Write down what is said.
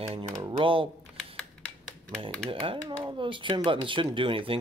And your roll. I don't know, those trim buttons shouldn't do anything.